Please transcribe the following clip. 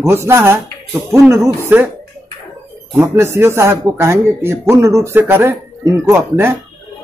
घोषणा है तो पूर्ण रूप से हम अपने सीओ साहब को कहेंगे कि ये पूर्ण रूप से करें, इनको अपने।